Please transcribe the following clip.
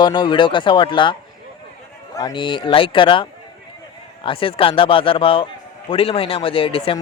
Video कसा वाटला आणि लाईक करा. असेच कांदा बाजारभाव पुढील महिन्यामध्ये डिसेंबर.